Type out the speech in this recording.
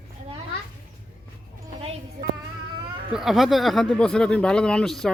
তো আপাতত এখন তো বছরে তুমি ভালো মানুষ।